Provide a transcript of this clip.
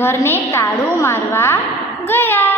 ઘરને તાળું મારવા ગયા.